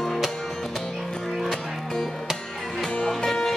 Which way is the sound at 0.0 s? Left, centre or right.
Centre.